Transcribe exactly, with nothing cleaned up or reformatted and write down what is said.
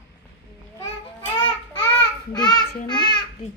দিচ্ছে না।